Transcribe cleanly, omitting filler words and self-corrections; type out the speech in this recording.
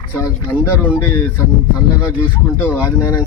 అందరూ ఉండి చల్లగా చూసుకుంటూ ఆదినారాయణ.